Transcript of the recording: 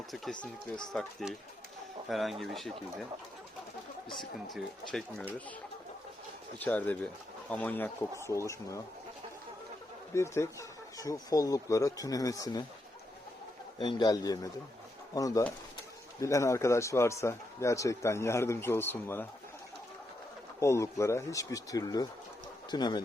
Altı kesinlikle ıslak değil. Herhangi bir şekilde bir sıkıntı çekmiyoruz. İçeride bir amonyak kokusu oluşmuyor. Bir tek şu folluklara tünemesini engelleyemedim. Onu da bilen arkadaş varsa gerçekten yardımcı olsun bana. Folluklara hiçbir türlü tünemedi.